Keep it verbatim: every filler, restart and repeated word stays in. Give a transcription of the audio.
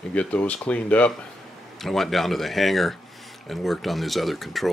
and get those cleaned up. I went down to the hangar and worked on these other control.